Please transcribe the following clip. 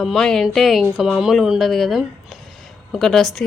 అమ్మాయి అంటే ఇంకా మామూలు ఉండదు కదా. ఒక డ్రెస్.